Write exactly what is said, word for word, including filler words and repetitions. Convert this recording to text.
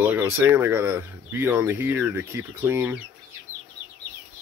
Like I was saying, I gotta beat on the heater to keep it clean.